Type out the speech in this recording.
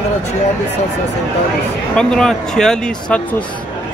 1546 747۔ 1546 700۔